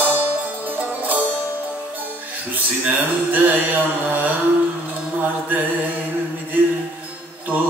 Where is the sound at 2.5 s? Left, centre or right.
Right.